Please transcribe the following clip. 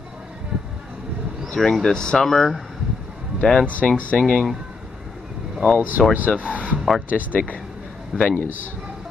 During the summer, dancing, singing, all sorts of artistic venues.